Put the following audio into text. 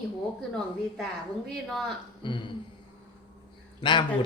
โหคือน้องดีตาเบิ่งดีเนาะ อืม หน้าบูด